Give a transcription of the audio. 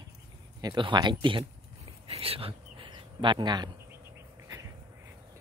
Thì tôi hỏi anh Tiến. Rồi, bạt ngàn.